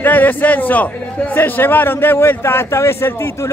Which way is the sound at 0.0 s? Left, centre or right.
Left.